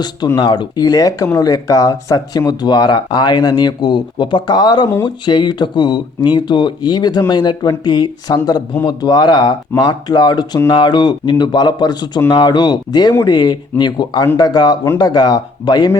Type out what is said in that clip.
స్తున్నాడు. ఈ లేఖముల యొక్క సత్యము ద్వారా ఆయన నీకు ఉపకారము చేయుటకు నీతో ఈ విధమైనటువంటి సందర్భము ద్వారా మాట్లాడుచున్నాడు, నిన్ను బలపరుచుచున్నాడు. దేవుడే నీకు అండగా ఉండగా భయం.